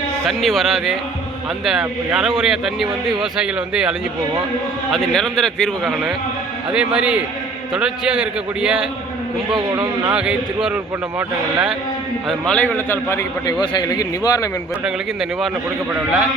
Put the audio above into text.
தண்ணி வராது. அந்த அரைகுறையாக தண்ணி வந்து விவசாயிகள் வந்து அழிஞ்சு போகும். அது நிரந்தர தீர்வு காணும். அதே மாதிரி தொடர்ச்சியாக இருக்கக்கூடிய கும்பகோணம், நாகை, திருவாரூர் போன்ற மாவட்டங்களில் அது மழை வெள்ளத்தால் பாதிக்கப்பட்ட விவசாயிகளுக்கு நிவாரணம் என்பது இந்த நிவாரணம் கொடுக்கப்படவில்லை.